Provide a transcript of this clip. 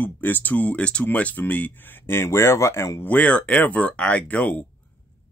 It's too much for me. And wherever I go,